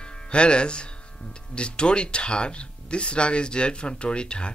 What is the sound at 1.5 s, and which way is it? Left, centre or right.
Speech, left.